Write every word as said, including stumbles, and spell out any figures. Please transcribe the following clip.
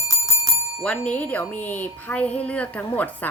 วันนี้เดี๋ยวมีไพ่ให้เลือกทั้งหมด